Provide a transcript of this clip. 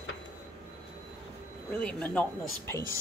Really monotonous piece.